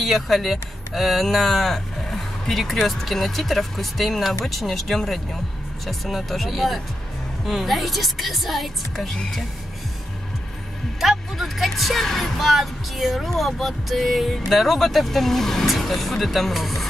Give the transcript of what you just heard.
Ехали на перекрестке на Титаровку, стоим на обочине, ждем родню. Сейчас она тоже едет. Дайте сказать. Скажите. Там будут консервные банки, роботы. Да роботов там не будет. Откуда там роботы?